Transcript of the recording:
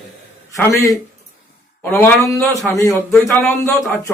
স্বামী পরমানন্দ, স্বামী অদ্বৈতানন্দ, তার।